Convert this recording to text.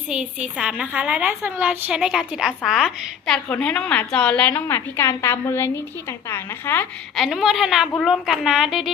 443 นะคะรายได้ส่วนเราใช้ในการจิตอาสาตัดขนให้น้องหมาจรและน้องหมาพิการตามมูลนิธิต่างๆนะคะ อนุโมทนาบุญร่วมกันนะดื้อ